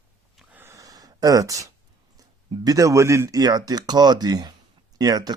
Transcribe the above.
Evet. Bir de velil i'tikadi.